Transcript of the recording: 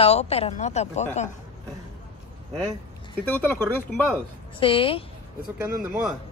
La ópera, no, tampoco. ¿Eh? ¿Sí te gustan los corridos tumbados? Sí. ¿Esos que andan de moda?